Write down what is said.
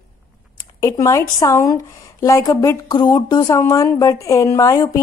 It might sound like a bit crude to someone, but in my opinion,